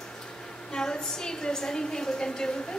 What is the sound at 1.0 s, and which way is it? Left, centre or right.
A woman's voice, centre.